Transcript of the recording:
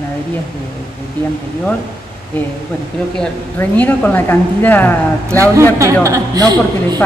Ganaderías del día anterior. Bueno, creo que reniega con la cantidad, Claudia, pero no porque le